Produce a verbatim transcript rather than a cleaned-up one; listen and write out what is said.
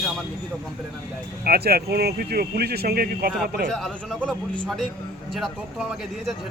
আমার লিখিত কমপ্লেন আমি দায়ের করব। আচ্ছা, কোনো কিছু পুলিশের সঙ্গে কি কথাবার্তা? হ্যাঁ, পুলিশে আলোচনা করলো, পুলিশ সঠিক যেটা তথ্য আমাকে দিয়েছে।